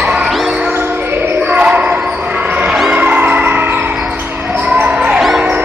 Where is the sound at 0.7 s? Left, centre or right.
Right.